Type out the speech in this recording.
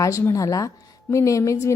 राज म्हणाला, मी नेहमीच.